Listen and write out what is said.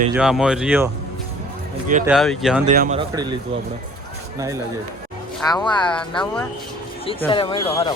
જો આ મોર રહ્યો, ગેટે આવી ગયા, અંધે આમાં રખડી લીધું આપણે નાઈલા જાય. આ હું આ નવ સિક્સરે મળ્યો હરો.